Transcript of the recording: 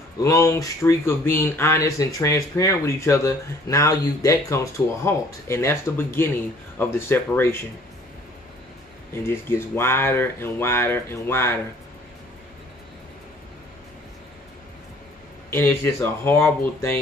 long streak of being honest and transparent with each other, now that comes to a halt. And that's the beginning of the separation. And just gets wider and wider and wider. And it's just a horrible thing.